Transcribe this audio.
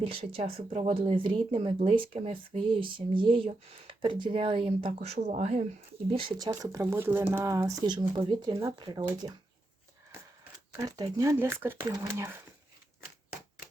Більше часу проводили з рідними, близькими, своєю сім'єю, приділяли їм також уваги і більше часу проводили на свіжому повітрі, на природі. Карта дня для скорпіонів.